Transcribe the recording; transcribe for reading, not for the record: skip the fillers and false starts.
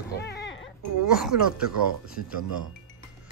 動くなってか、しんちゃんな。